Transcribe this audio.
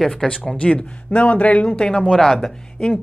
Quer ficar escondido? Não, André, ele não tem namorada.